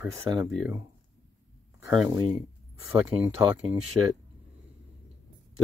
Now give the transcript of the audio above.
Of you currently fucking talking shit.